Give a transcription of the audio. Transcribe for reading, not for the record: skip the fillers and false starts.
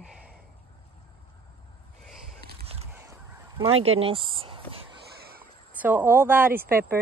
My goodness. So all that is pepper.